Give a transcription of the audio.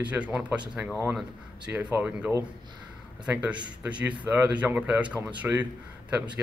Years. We want to push the thing on and see how far we can go. I think there's youth there, there's younger players coming through. Tipton's.